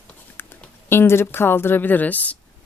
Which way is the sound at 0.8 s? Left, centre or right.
Left.